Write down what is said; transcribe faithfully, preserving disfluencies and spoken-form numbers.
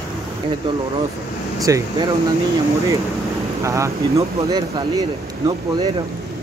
Es doloroso. Sí. Ver a una niña morir. Ajá. Y no poder salir, no poder.